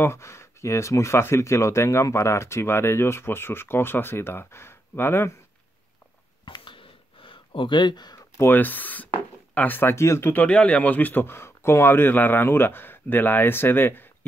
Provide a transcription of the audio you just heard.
Y es muy fácil que lo tengan para archivar ellos pues sus cosas y tal, ¿vale? Ok, pues hasta aquí el tutorial. Ya hemos visto cómo abrir la ranura de la SD.